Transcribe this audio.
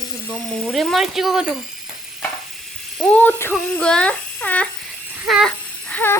이거 너무 오랜만에 찍어가지고. 오, 통과. 하, 하, 하.